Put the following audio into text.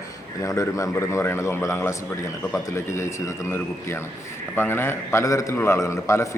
ഞങ്ങളുടെ ഒരു മെമ്പർ എന്ന് പറയുന്നത് 9ാം ക്ലാസ്സിൽ പഠിക്കുന്നത്, ഇപ്പോൾ 10ലേക്ക് ജയിച്ച് നിൽക്കുന്ന ഒരു കുട്ടിയാണ്. അപ്പോൾ അങ്ങനെ പലതരത്തിലുള്ള ആളുകളുണ്ട്, പല.